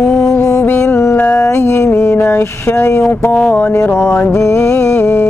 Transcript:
Billahi minasyaitonir rajim.